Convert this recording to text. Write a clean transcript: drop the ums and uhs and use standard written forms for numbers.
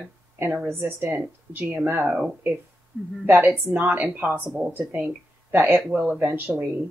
and a resistant GMO, that it's not impossible to think that it will eventually